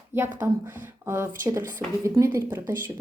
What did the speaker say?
Як там вчитель собі відмітить про те, що